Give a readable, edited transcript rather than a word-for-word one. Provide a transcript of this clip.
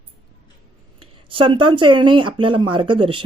संतांचे येणे आपल्याला मार्गदर्शन.